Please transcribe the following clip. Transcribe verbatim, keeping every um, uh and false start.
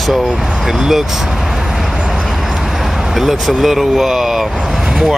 So it looks, it looks a little uh, more.